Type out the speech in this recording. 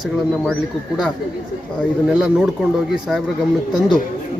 ಕೆಲಸಗಳನ್ನು ಮಾಡಲಿಕ್ಕೂ ಕೂಡ ಇದನ್ನೆಲ್ಲ ನೋಡ್ಕೊಂಡೋಗಿ ಸಾಹೇಬ್ರ ಗಮನಕ್ಕೆ ತಂದು.